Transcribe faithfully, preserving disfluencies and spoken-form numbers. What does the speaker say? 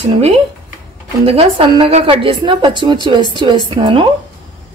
ముందుగా సన్నగా కట్ చేసిన పచ్చిమిర్చి వేసి వేస్తున్నాను.